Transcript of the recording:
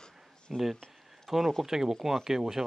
근데 손으로 꼽자기 목공학교에 오셔.